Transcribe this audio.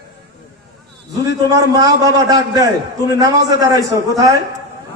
যদি তোমার মা বাবা ডাক দেয়, তুমি নামাজে দাঁড়াইছো, কোথায়?